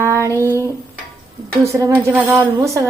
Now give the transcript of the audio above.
आणि दुसरं म्हणजे माझा ऑलमोस्ट सगळा.